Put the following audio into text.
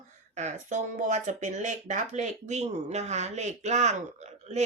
ส่งบ่ว่าจะเป็นเลขดับเลขวิ่งนะคะ เลขล่างเล